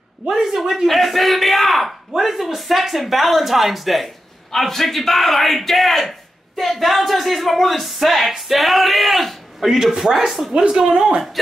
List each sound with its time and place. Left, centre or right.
0.3 s speech: centre
0.8 s a woman's voice: centre
4.5 s a woman's voice: centre
9.6 s speech: centre
10.5 s speech: right